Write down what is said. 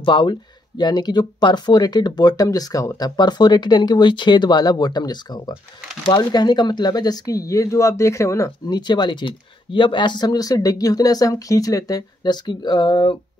Bowl यानी कि जो परफोरेटेड बॉटम जिसका होता है, परफोरेटेड यानी कि वही छेद वाला बॉटम जिसका होगा। बाउल कहने का मतलब है जैसे कि ये जो आप देख रहे हो ना नीचे वाली चीज़, ये अब ऐसे समझो जैसे डिग्गी होती है ना, ऐसे हम खींच लेते हैं, जैसे कि।